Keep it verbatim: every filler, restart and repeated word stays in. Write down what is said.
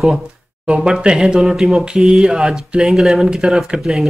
को। तो बढ़ते हैं दोनों टीमों की आज प्लेइंग इलेवन की तरफ के प्लेइंग।